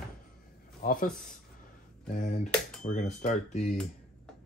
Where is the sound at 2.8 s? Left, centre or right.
Left.